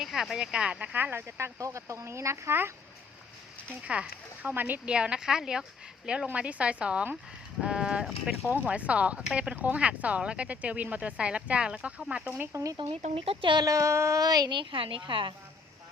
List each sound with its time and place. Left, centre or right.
0.0 s speech: centre; by 1.2 s right
1.4 s speech: right
3.9 s speech: centre
4.9 s speech: centre
8.4 s speech: centre
12.5 s speech: right
13.4 s a woman's voice: right
13.7 s speech: right
14.2 s a woman's voice: right